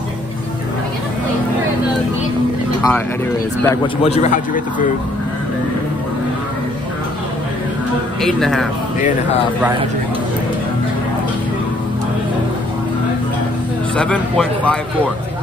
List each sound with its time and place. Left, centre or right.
3.6 s a man's voice: centre
8.2 s a man's voice: centre
13.9 s a man's voice: centre